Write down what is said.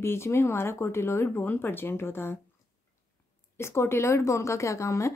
बीच में हमारा cotyloid bone present होता है। इस कोटिलॉइड बोन का क्या काम है?